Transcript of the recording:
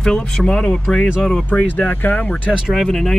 Phillips from Auto Appraise, autoappraise.com. We're test driving a